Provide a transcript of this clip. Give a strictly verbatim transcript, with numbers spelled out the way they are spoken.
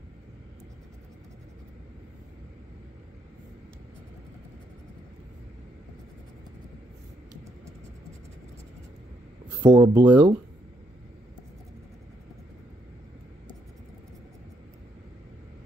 Four blue.